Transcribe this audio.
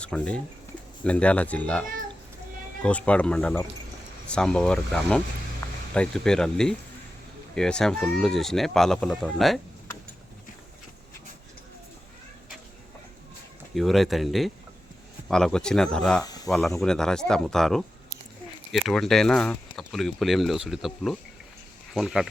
చేసుకోండి. నంద్యాల జిల్లా గోస్పాడు మండలం సాంబవరం గ్రామం. రైతు పేరు అల్లి. వ్యవసాయం ఫుల్ చేసినాయి, పాల పళ్ళతో ఉన్నాయి. ఎవరైతే అండి వాళ్ళకు వచ్చిన ధర వాళ్ళు అనుకునే ధర ఇస్తే అమ్ముతారు. ఎటువంటి అయినా తప్పులు గిప్పులు ఏం లేవు, సుడి తప్పులు. Phone cot.